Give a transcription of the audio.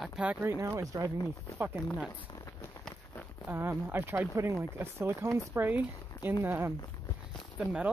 Backpack right now is driving me fucking nuts. I've tried putting like a silicone spray in the metal.